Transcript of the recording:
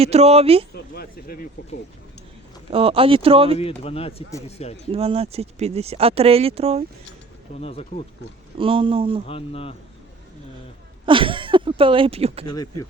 Літрові? 120 гривень упаковка. О, а літрові? 12,50. 12,50. А 3 літрові? То на закрутку. Ну. Ганна Пилип'юк. Пилипюк.